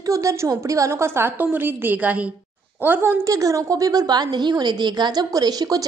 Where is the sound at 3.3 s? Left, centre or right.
Right.